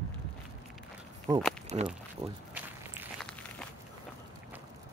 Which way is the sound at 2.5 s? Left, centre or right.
Centre.